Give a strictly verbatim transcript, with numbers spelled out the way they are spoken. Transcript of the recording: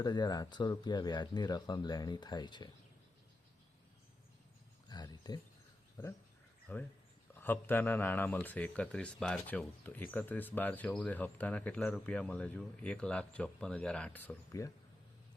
હજાર આઠસો રૂપિયા વ્યાજની રકમ લેણી થાય છે આ રીતે, બરાબર. હવે હપ્તાના નાણાં મળશે એકત્રીસ બાર ચૌદ. તો એકત્રીસ બાર ચૌદે હપ્તાના કેટલા રૂપિયા મળે? જુઓ, એક લાખ ચોપન હજાર આઠસો રૂપિયા.